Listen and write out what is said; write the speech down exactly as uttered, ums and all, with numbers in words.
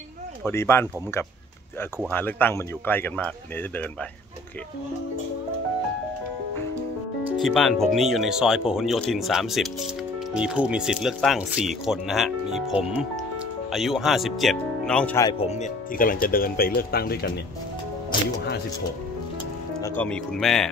พอดีบ้านผมกับคูหาเลือกตั้งมันอยู่ใกล้กันมากเดี๋ยวจะเดินไปโอเค ที่บ้านผมนี่อยู่ในซอยพหลโยธินสามสิบ มีผู้มีสิทธิ์เลือกตั้งสี่คนนะฮะมีผม อายุห้าสิบเจ็ดน้องชายผมเนี่ยที่กำลังจะเดินไปเลือกตั้งด้วยกันเนี่ย อายุห้าสิบหก แล้วก็มีคุณแม่